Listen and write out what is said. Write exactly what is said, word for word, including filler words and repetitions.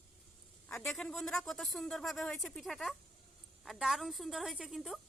আর দেখেন বন্ধুরা, কত সুন্দরভাবে হয়েছে পিঠাটা, আর দারুণ সুন্দর হয়েছে কিন্তু।